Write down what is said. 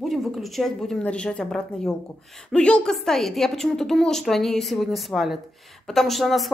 Будем выключать, будем наряжать обратно елку. Ну, елка стоит. Я почему-то думала, что они ее сегодня свалят. Потому что она